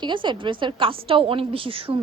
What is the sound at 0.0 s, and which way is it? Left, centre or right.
Speech, centre.